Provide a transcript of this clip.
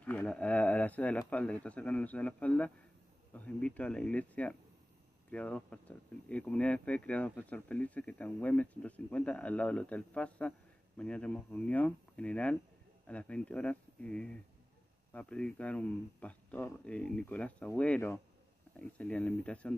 Aquí a la ciudad de La Falda, que está cercana a la ciudad de La Falda, los invito a la iglesia Creados para Ser, Comunidad de Fe, Creados para Ser Felices, que está en Güemes 150, al lado del Hotel Fasa. Mañana tenemos reunión general a las 20 horas. Va a predicar un pastor, Nicolás Agüero. Ahí salía la invitación.